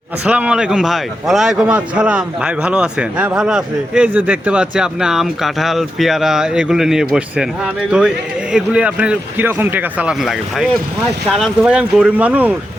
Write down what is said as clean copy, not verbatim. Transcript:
আসসালামু আলাইকুম ভাই। ওয়ালাইকুম আসসালাম। ভাই ভালো আছেন? হ্যাঁ, ভালো আছে। এই যে দেখতে পাচ্ছি আপনি আম, কাঁঠাল, পেয়ারা এগুলো নিয়ে বসছেন। হ্যাঁ, তো এগুলি আপনার কিরকম টাকা চালান লাগে ভাই? এ ভাই, চালান তো ভাই, আমি গরিব মানুষ।